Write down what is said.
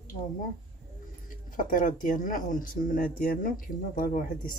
هما الفطيرات ديالنا او المسمنات ديالنا كما بغا الواحد.